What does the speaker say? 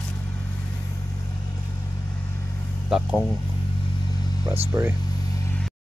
Takong raspberry.